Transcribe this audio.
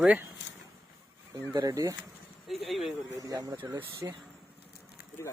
Ready, আমরা চলে এসেছি।